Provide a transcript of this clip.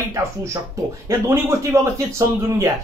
असू शकतो. या दोन्ही गोष्टी व्यवस्थित समजून घ्या.